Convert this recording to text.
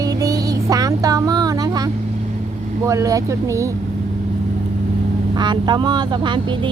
ปรีดีอีก3ตอม่อนะคะ บนเรือชุดนี้ ผ่านตอม่อสะพานปรีดี